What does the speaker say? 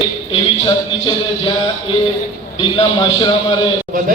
એવી છત નીચે રહે જ્યાં એ દીનના માશરામાં રહે. બધા.